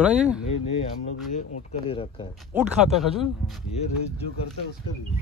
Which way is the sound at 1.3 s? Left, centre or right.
Centre.